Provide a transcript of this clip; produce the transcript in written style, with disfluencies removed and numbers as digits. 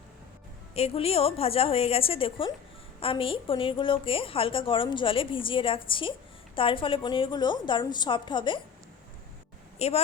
এগুলিও ভাজা হয়ে গেছে। দেখুন, আমি পনিরগুলোকে হালকা গরম জলে ভিজিয়ে রাখছি, তার ফলে পনিরগুলো দারুণ সফট হবে। এবার।